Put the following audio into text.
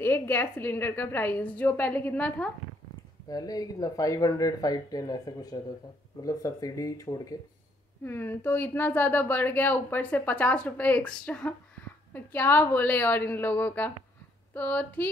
एक gas cylinder का price जो पहले कितना था? पहले ही कितना 500 510 ऐसे कुछ रहता था, मतलब सब्सिडी छोड़ के। तो इतना ज़्यादा बढ़ गया, ऊपर से 50 रुपये एक्स्ट्रा, क्या बोले और इन लोगों का। तो ठीक।